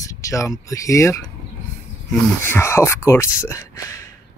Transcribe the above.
Jump here. Of course.